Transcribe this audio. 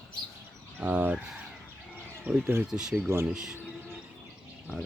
আর ওইটা হচ্ছে সেই গণেশ। আর।